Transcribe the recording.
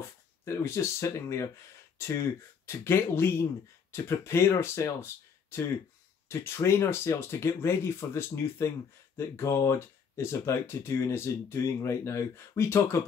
That it was just sitting there to get lean, to prepare ourselves, to train ourselves, to get ready for this new thing that God is about to do and is doing right now. We talk about